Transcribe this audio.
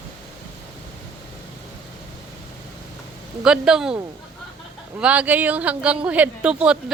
Ganda mo. Bagay yung hanggang head to foot.